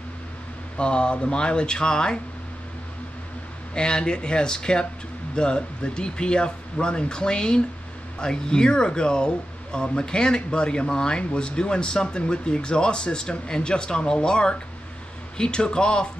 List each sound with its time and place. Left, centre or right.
0.7 s speech: left
3.7 s speech: left